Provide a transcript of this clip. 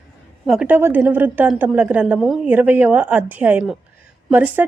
1వ దినవృత్తాంతముల గ్రంథము 20వ అధ్యాయము. మరుసటి.